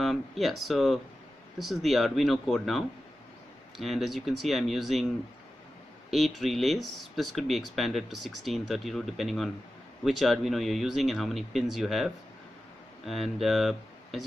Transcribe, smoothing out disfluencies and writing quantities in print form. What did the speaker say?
Yeah, so this is the Arduino code now, and as you can see, I'm using 8 relays. This could be expanded to 16, 32 depending on which Arduino you're using and how many pins you have. And as